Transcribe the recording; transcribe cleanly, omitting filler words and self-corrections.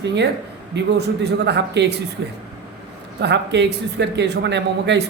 স্প্রিংয়ের বিভব শক্তি হচ্ছে কত? Half k x square. তো half k x square, k সমান এম ওমেগা।